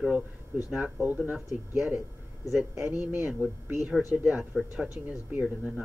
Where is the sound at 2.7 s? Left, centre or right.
Right.